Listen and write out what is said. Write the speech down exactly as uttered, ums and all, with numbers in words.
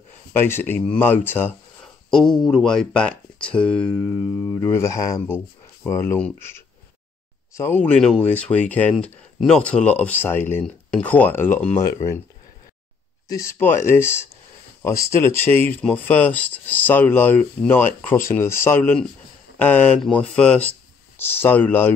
basically motor all the way back to the River Hamble where I launched. So all in all this weekend, not a lot of sailing and quite a lot of motoring. Despite this, I still achieved my first solo night crossing of the Solent and my first solo